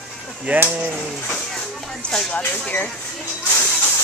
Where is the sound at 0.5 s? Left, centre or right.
Right.